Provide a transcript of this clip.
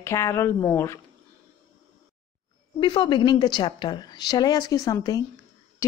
Carol Moore. Before beginning the chapter, shall I ask you something? Do